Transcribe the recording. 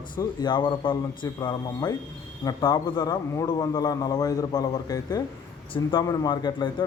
50 రూపాయల నుంచి ప్రారంభమై ఇంకా టాప్ ధర 345 రూపాయల వరకు అయితే చింతామణి మార్కెట్లో అయితే.